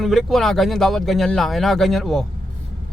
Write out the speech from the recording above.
Brake ko na ganyan, dapat ganyan lang. Eh, na ganyan, oh.